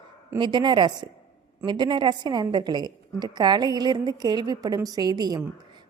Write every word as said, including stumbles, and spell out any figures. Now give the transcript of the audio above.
மிதுன ராசி. மிதுன ராசி நண்பர்களே, இன்று காலையிலிருந்து கேள்விப்படும் செய்தியும்